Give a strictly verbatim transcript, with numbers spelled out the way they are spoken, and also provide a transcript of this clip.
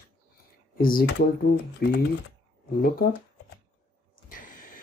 is equal to V lookup.